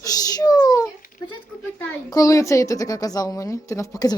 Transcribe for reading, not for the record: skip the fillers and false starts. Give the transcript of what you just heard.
Що? Спочатку питаю. Коли це ти таке казав мені? Ти навпаки.